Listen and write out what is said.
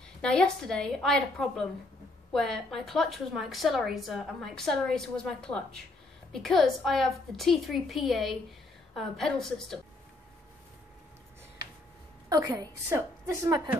Now yesterday I had a problem where my clutch was my accelerator and my accelerator was my clutch, because I have the T3PA pedal system. Okay, so this is my pedal.